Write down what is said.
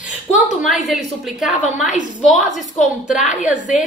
Quanto mais ele suplicava, mais vozes contrárias ele